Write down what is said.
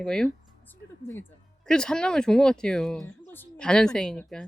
이거요? 심을 때 고생했잖아. 그래도 산나물 좋은 것 같아요. 네, 한번 심으면 다년생이니까.